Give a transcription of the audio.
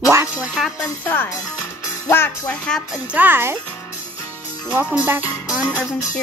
Watch what happens live. Watch what happens live. Welcome back. I'm Irvin here.